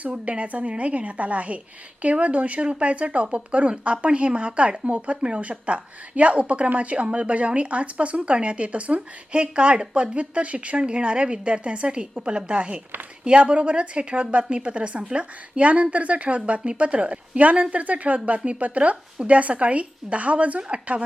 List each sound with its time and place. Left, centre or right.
0.1 s a woman's voice: right